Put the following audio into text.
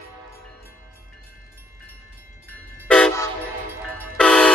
(no speech)